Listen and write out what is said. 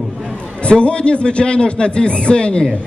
Сьогодні, звичайно ж, на цій сцені.